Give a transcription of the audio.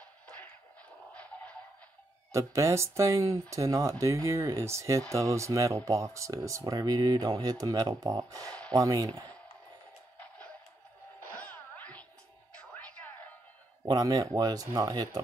The best thing to not do here is hit those metal boxes. Whatever you do, don't hit the metal box. Well, I mean, what I meant was not hit the